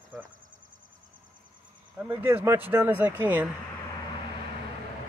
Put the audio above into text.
But I'm going to get as much done as I can.